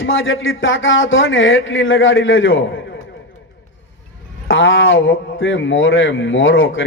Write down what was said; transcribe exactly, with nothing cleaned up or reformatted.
માં જેટલી તાકાત હોય ને એટલી લગાડી લેજો. આ વખતે મોરે મોરો કરી.